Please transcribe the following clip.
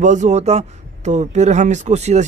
बाजू होता तो फिर हम इसको सीधा।